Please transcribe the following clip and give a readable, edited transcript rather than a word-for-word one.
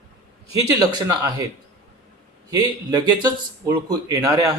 हे जे लक्षणं आहेत हे लगेचच ओळखू येणारे आहेत.